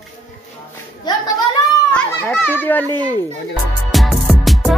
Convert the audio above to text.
जोर से बोलो। हैप्पी दिवाली।